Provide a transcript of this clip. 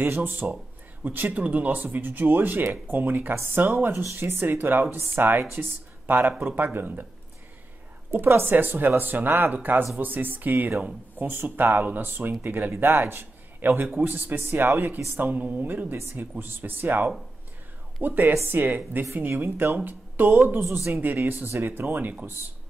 Vejam só, o título do nosso vídeo de hoje é Comunicação à Justiça Eleitoral de Sites para Propaganda. O processo relacionado, caso vocês queiram consultá-lo na sua integralidade, é o recurso especial, e aqui está o número desse recurso especial. O TSE definiu, então, que todos os endereços eletrônicos